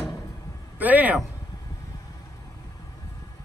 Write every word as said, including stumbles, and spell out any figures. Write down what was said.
Bam!